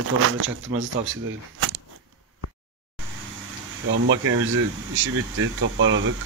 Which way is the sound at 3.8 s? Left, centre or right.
Right.